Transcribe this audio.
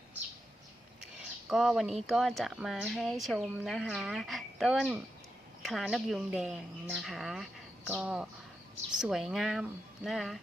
ก็วันนี้ก็จะมาให้ชมนะคะ ต้น คลานกยูงแดงนะคะ ก็ สวยงามนะคะ